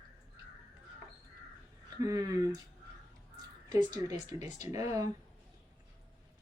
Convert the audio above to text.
Taste ഉണ്ട്, taste ഉണ്ട്, taste ഉണ്ട്.